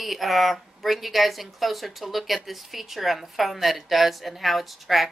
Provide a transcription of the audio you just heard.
Bring you guys in closer to look at this feature on the phone that it does and how it's tracking.